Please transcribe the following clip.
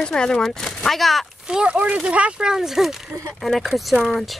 Here's my other one. I got 4 orders of hash browns and a croissant.